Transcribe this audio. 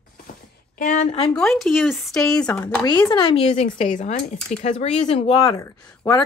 And I'm going to use StazOn. The reason I'm using StazOn is because we're using water. Water